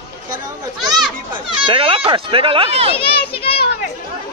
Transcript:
Caramba, você vai subir, parça. Pega lá, parça, pega lá. Cheguei, cheguei, Robert.